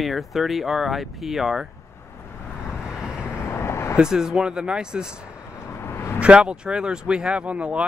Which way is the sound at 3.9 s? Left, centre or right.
Centre.